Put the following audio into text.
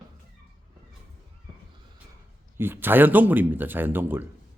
이 자연동굴입니다. 자연동굴.